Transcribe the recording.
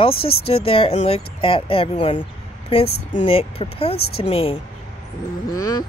Elsa stood there and looked at everyone. Prince Nick proposed to me.